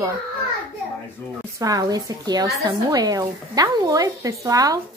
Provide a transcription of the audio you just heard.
Pessoal, esse aqui é o Samuel. Dá um oi, pessoal.